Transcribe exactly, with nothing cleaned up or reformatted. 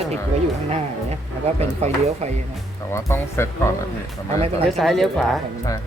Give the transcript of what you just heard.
ติดไว้อยู่ข้างหน้าอย่างเงี้ยแล้วก็เป็นไฟเลี้ยวไฟนะ แต่ว่าต้องเซตก่อนนะพี่ เอาไม่เป็นไร เลี้ยวซ้ายเลี้ยวขวา ใช่